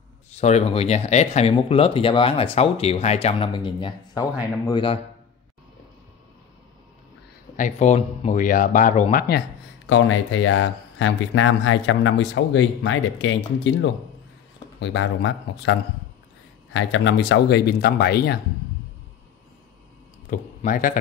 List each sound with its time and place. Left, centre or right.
0.3 s speech: left
7.5 s a man's voice: left
9.8 s speech: left
20.2 s speech: left